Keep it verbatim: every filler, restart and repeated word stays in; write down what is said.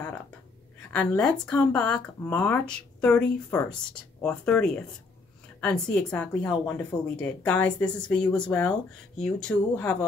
That up. And let's come back March thirty-first or thirtieth and see exactly how wonderful we did. Guys, this is for you as well. You too have a